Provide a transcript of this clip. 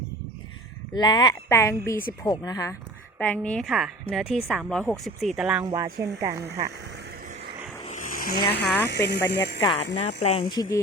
และแปลง B16 นะคะ แปลงนี้ค่ะ เนื้อที่ 364 ตารางวาเช่นกันค่ะ นี่นะคะ เป็นบรรยากาศหน้าแปลงที่ดิน